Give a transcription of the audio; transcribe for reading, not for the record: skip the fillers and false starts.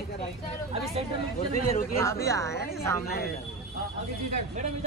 अभी सेंटर में रुकिए, अभी आए नहीं सामने। मैडम।